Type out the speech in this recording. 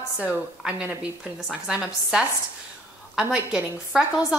So I'm gonna be putting this on because I'm obsessed. I'm like getting freckles.